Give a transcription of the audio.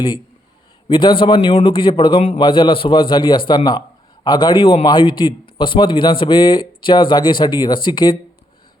विधानसभा निवडणुकीचे पडघम वाजायला सुरुवात झाली असताना आघाडी व महायुतीत वसमत विधानसभेच्या जागेसाठी रस्सीखेच.